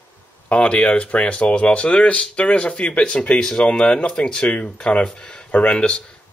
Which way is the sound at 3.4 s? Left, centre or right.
Left.